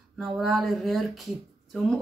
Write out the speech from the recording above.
Na walaalay, reerkii sooma.